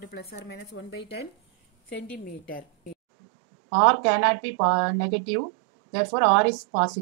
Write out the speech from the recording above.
Plus or minus 1 by 10 centimeter. R cannot be negative, therefore R is positive.